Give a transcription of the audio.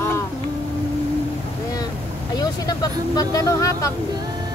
Ayan. Ayusin ang pag ano ha, pag.